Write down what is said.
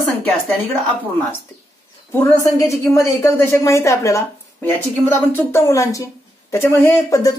संख्या असते आणि इकडे अपूर्ण असते. पूर्ण संख्येची किंमत एकक दशक माहित आहे आपल्याला, याची किंमत आपण चुकतो मुलांची, त्याच्यामुळे हे पद्धत.